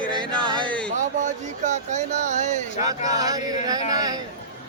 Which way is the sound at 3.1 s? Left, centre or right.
Centre.